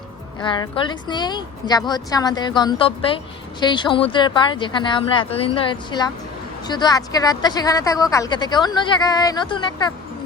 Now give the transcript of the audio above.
এবার cold drinks নিয়েই যাবো হচ্ছে আমাদের গন্তব্যে, সেই সমুদ্রের পাড় যেখানে আমরা এতদিন ধরে ছিলাম। শুধু আজকের রাতটা সেখানে থাকবো, কালকে থেকে অন্য জায়গায় নতুন একটা।